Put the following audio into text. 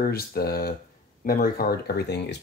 The memory card, everything is